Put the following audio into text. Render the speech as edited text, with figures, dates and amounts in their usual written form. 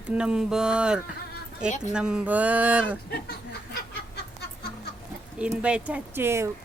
Number, ek number. In bai chache.